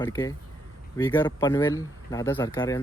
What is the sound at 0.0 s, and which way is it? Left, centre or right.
Speech, centre.